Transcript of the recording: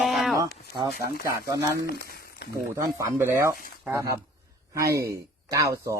เนาะ ครับ หลังจากตอนนั้นปู่ท่านฝันไปแล้วนะครับ ให้92